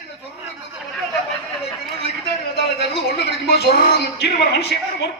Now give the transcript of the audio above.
ஒண்ணு கிடைக்கும்போது சொல்றோம். இருவர் மனுஷன் ஒரு.